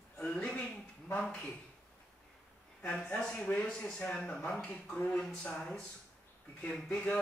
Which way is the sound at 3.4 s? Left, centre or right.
Centre.